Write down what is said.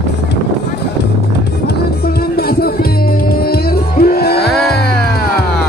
Pelan-pelan Mbak Sopir.